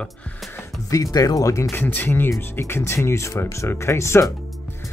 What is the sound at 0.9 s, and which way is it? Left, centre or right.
Speech, left.